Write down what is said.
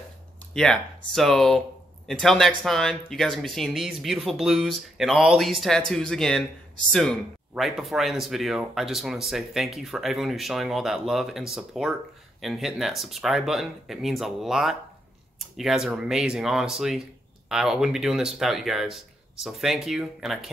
Yeah, so until next time, you guys are gonna be seeing these beautiful blues and all these tattoos again soon. Right before I end this video, I just want to say thank you for everyone who's showing all that love and support and hitting that subscribe button. It means a lot. You guys are amazing, honestly. I wouldn't be doing this without you guys. So thank you, and I can't